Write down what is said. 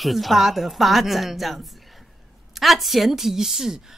自发的发展这样子。那前提是。